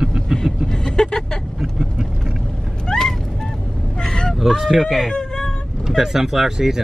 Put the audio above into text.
Looks okay. Got sunflower seeds.